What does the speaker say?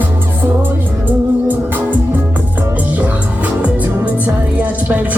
For you ดูเหมือนเธออยากจะเป็น